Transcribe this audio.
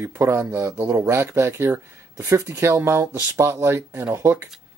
You put on the little rack back here, the 50 cal mount, the spotlight, and a hook.